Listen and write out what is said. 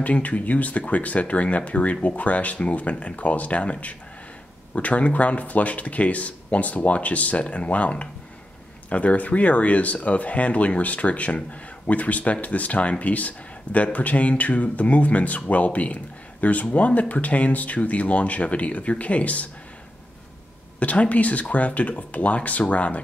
Attempting to use the Quickset during that period will crash the movement and cause damage. Return the crown flush to the case once the watch is set and wound. Now there are three areas of handling restriction with respect to this timepiece that pertain to the movement's well-being. There's one that pertains to the longevity of your case. The timepiece is crafted of black ceramic.